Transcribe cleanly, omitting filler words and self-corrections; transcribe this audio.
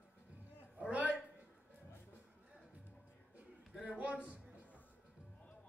All right. Get it once.